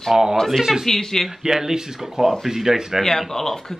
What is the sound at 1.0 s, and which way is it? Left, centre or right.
Speech, centre.